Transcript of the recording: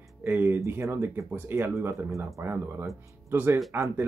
Dijeron de que pues ella lo iba a terminar pagando, ¿verdad? Entonces, ante